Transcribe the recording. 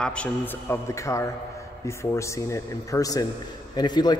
Options of the car before seeing it in person. And if you'd like